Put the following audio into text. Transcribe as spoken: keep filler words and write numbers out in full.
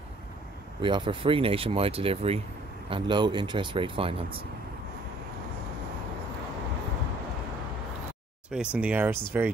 We offer free nationwide delivery and low interest rate finance. Space in the Yaris is very